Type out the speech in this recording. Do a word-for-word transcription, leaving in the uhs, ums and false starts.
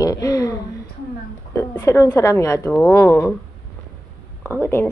애교 엄청 많고. 새로운 사람이 와도. 어, 냄새.